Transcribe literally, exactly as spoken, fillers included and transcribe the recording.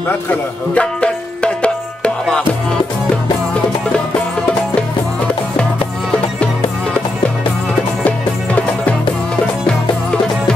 מההתחלה. טק טק טק טק.